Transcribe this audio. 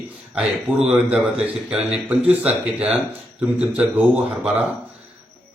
आहे. पूर्व विदर्भातल्या शेतकऱ्यांनी 25 तारखेच्या तुम्ही तुमचं गहू, हरभरा.